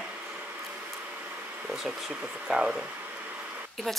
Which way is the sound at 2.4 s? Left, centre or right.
Centre.